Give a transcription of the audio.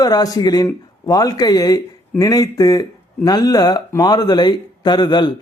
ராசிகளின் வாழ்க்கையை நினைத்து நல்ல மாறுதலை தருதல்.